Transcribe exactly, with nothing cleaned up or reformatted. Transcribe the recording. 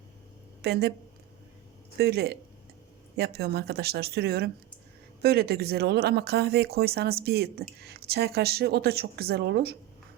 Ben de böyle yapıyorum arkadaşlar, sürüyorum. Böyle de güzel olur ama kahve koysanız bir çay kaşığı, o da çok güzel olur.